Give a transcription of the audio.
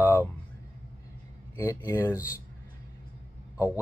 It is a